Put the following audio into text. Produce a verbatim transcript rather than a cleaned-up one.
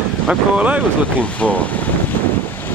I've got what I was looking for.